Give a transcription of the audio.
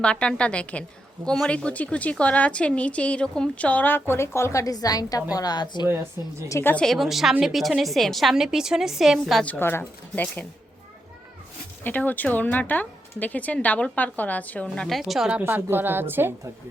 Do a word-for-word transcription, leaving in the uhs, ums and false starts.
বাটনটা দেখেন, কোমরে কুচি কুচি করা আছে, নিচে এইরকম চড়া করে কলকা ডিজাইনটা করা আছে, ঠিক আছে? এবং সামনে পিছনে সেম, সামনে পিছনে সেম কাজ করা। দেখেন, এটা হচ্ছে ওড়নাটা, দেখেছেন? ডাবল পার করা আছে ওড়নাটায়, চড়া পার করা আছে।